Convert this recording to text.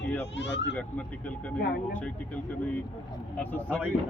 की आपली राज्यघटना टिकल का नाही, लोकशाही टिकल का नाही, असं सगळी.